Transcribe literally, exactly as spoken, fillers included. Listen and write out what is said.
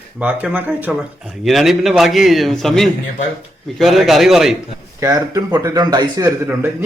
ബാക്കി എന്നാ കഴിച്ചോളാം. ഇങ്ങനെയാണെങ്കിൽ പിന്നെ ബാക്കി സമി മിക്കവാറും കറി കുറയും. ക്യാരറ്റും പൊട്ടറ്റോയും ഡൈസ് ചെയ്തെടുത്തിട്ടുണ്ട്. ഇനി.